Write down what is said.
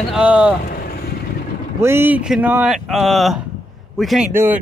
We cannot, we can't do it.